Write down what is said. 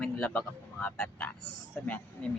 Nilabag akong mga batas.